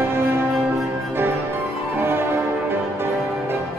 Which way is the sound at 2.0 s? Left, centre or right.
Right.